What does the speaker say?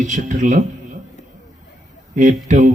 ട്ടുള്ള ഏറ്റവും.